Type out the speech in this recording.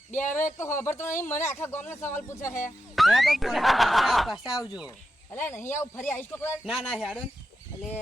બેરો એક તો ખબર તો નહીં, મને આખા ગામનો સવાલ પૂછે છે. હા, પણ પાછા આવજો. અલે નહીં આવું, ફરી આવીશ કોક વાર. ના ના, હેડો ને. અલે.